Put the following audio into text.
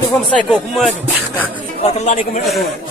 شوفوا مصايكوكم هادو، تبارك الله عليكم الاخوان.